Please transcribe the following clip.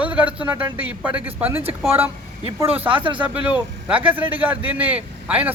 రోజులు గడుస్తున్నటువంటి ఇప్పటికీ స్పందించకపోవడం, ఇప్పుడు శాసనసభ్యులు రాకేష్ రెడ్డి గారు దీన్ని ఆయన